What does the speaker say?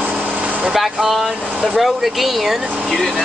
We're back on the road again. You didn't.